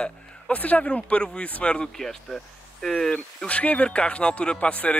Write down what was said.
Vocês já viram um parvoíce maior do que esta? Eu cheguei a ver carros na altura para a série.